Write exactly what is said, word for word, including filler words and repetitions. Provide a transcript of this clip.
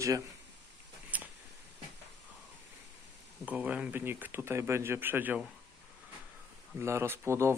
Gołębnik, tutaj będzie przedział dla rozpłodowy.